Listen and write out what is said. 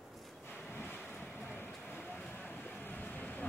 (no speech)